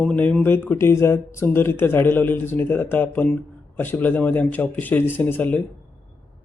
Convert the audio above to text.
नवी मुंबईत कुठेही जा, सुंदररित्या झाडे लावलेली दिसून येतात. आता आपण वाशी प्लाझामध्ये आमच्या ऑफिसच्या दिशेने चाललो आहे.